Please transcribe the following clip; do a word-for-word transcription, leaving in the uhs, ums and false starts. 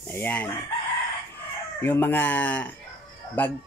Ayan. Yung mga bag.